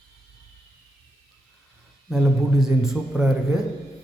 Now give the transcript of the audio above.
மேலே பூ டிசைன் சூப்பராக இருக்குது.